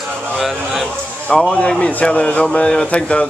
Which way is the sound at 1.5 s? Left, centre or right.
Left.